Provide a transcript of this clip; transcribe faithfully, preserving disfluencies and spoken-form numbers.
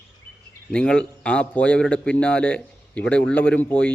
നിങ്ങൾ ആ പോയവരുടെ പിന്നാലെ ഇവിടെ ഉള്ളവരും പോയി.